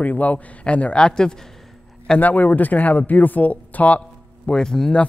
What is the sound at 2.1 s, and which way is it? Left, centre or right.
Speech, left.